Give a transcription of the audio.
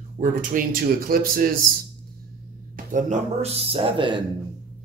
We're between two eclipses. The number 7.